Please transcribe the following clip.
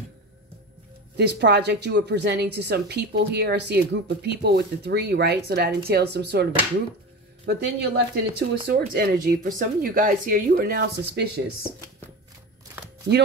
This project you were presenting to some people here. I see a group of people with the three, right? So that entails some sort of a group. But then you're left in the Two of Swords energy. For some of you guys here, you are now suspicious. You